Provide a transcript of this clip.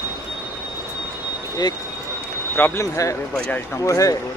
एक प्रॉब्लम है, वो है।